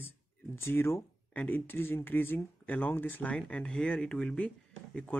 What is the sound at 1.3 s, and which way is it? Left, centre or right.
Speech, left.